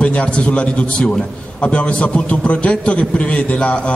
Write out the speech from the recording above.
Impegnarsi sulla riduzione. Abbiamo messo a punto un progetto che prevede la